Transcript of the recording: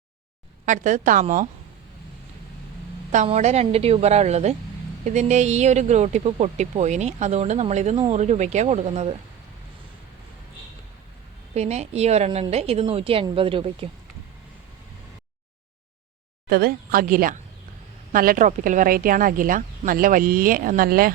അടുത്തത് താമോ. താമോയുടെ 2 ട്യൂബറാണ് ഉള്ളത്. ഇതിന്റെ ഈ ഒരു ഗ്രോ ടിപ്പ് പൊട്ടിപ്പോയിനി, അതുകൊണ്ട് നമ്മളിത് 100 രൂപയ്ക്കാണ് കൊടുക്കുന്നത്. പിന്നെ ഈ ഒരെണ്ണമുണ്ട്, ഇത് 180 രൂപയ്ക്കും. അടുത്തത് അഖില. നല്ല ട്രോപ്പിക്കൽ വെറൈറ്റിയാണ് അഖില. നല്ല വലിയ നല്ല